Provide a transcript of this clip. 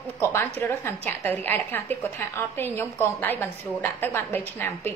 ក៏បានជ្រើសរើសថ្នាំចាក់ទៅរីឯអ្នកខ្លះទៀតក៏ថាអត់ទេខ្ញុំកងដៃបានស្រួលដាក់ទៅបាន3ឆ្នាំ2។